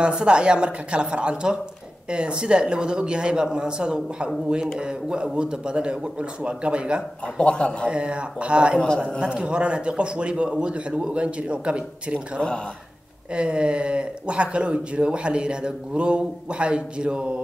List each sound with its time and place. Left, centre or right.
0.0 s speech: centre
7.3 s a man's voice: centre
7.9 s speech: centre
8.7 s a man's voice: centre
9.2 s speech: right
13.3 s speech: right